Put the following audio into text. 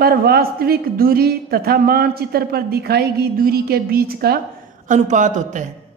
पर वास्तविक दूरी तथा मानचित्र पर दिखाई गई दूरी के बीच का अनुपात होता है।